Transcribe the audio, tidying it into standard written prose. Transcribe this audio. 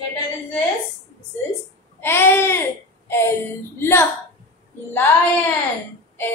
Letter is this? This is L. L. Lion.